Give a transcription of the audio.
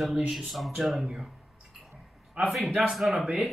Delicious, I'm telling you. I think that's gonna be it.